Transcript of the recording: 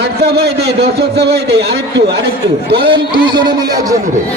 চাপাই দেই, দর্শক চাপাই দেই, আরেকটু আরেকটু। ধরেন দুইজনে মিলে একজনের।